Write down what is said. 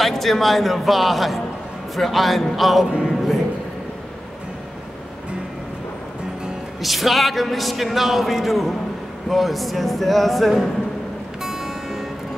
Zeig dir meine Wahrheit für einen Augenblick. Ich frage mich genau wie du, wo ist jetzt der Sinn?